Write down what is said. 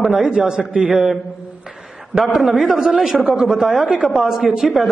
बनाई जा सकती है। डॉक्टर नवीद अफजल ने शुरका को बताया कि कपास की अच्छी पैदावार।